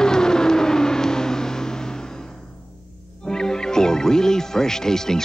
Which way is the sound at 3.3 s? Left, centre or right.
Left.